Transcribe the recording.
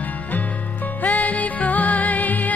And if I